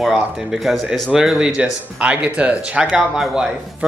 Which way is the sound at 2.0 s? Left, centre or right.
Centre.